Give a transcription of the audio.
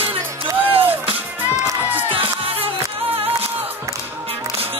Just gotta know.